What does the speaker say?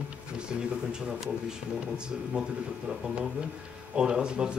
Jest to niedokończona powieść Motywy doktora Ponowy oraz bardzo